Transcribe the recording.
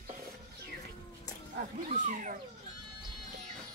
آخ، بيش.